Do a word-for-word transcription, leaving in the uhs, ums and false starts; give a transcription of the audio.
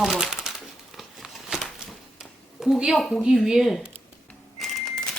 봐봐. 고기야, 고기 위에.